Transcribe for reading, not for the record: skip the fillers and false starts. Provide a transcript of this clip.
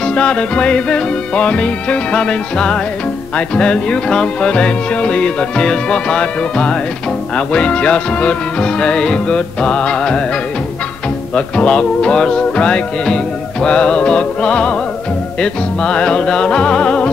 Started waving for me to come inside. I tell you confidentially, the tears were hard to hide, and we just couldn't say goodbye. The clock was striking 12 o'clock. It smiled on us.